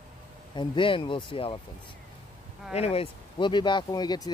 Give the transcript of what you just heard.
And then we'll see elephants. Anyways, we'll be back when we get to